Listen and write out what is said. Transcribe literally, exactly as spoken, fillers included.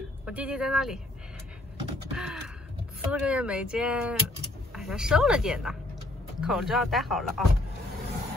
我弟弟在那里，四个月没见，好像瘦了点呐。口罩戴好了啊。